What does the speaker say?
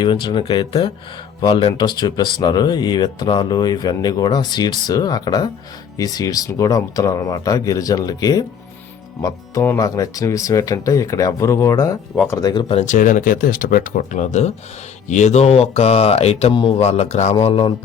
జీవించడానికి అయితే వాళ్ళు ఇంట్రెస్ట్ చూపిస్తున్నారు. ఈ విత్తనాలు ఇవన్నీ కూడా సీడ్స్, అక్కడ ఈ సీడ్స్ని కూడా అమ్ముతున్నారు అనమాట గిరిజనులకి. మొత్తం నాకు నచ్చిన విషయం ఏంటంటే ఇక్కడ ఎవరు కూడా ఒకరి దగ్గర పని చేయడానికి అయితే ఇష్టపెట్టుకోవట్లేదు. ఏదో ఒక ఐటమ్ వాళ్ళ గ్రామంలో.